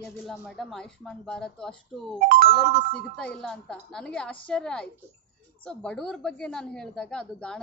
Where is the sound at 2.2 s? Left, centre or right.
Right.